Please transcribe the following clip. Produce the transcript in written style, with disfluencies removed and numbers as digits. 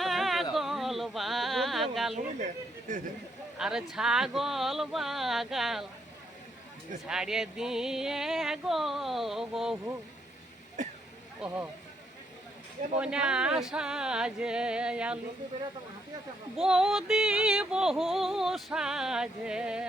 ছাগল বাগাল, আর ছাগল বাগাল ছাড়িয়ে দিয়ে গো বহু, ওহ কন্যা সাজে আলু, বৌদি বহু সাজে।